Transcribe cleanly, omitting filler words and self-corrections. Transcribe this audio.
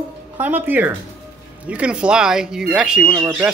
Climb up here. You can fly. You're actually one of our best.